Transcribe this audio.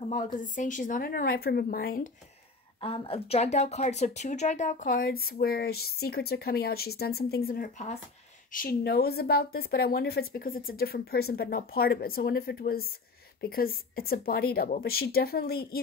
Khamala, because it's saying she's not in her right frame of mind. A drugged out card, so two drugged out cards where secrets are coming out. She's done some things in her past. She knows about this, but I wonder if it's because it's a different person but not part of it. So I wonder if it was because it's a body double. But she definitely,